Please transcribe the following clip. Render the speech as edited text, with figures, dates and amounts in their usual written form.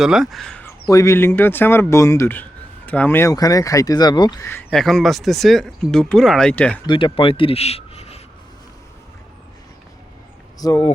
ওই বিল্ডিংটা হচ্ছে আমার বন্ধুর। তো আমি ওখানে খাইতে যাব। এখন বাজতেছে দুপুর 2:30, 2:35। তো।